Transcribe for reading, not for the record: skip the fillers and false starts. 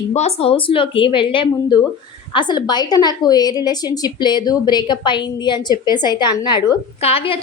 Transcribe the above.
Big boss హౌస్లోకి వెళ్లే ముందు అసలు బయట నాకు ఏ రిలేషన్షిప్ లేదు, బ్రేకప్ అయింది అని చెప్పేసి అయితే అన్నాడు. కావ్య.